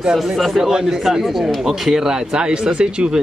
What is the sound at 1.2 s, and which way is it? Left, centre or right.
Speech, centre.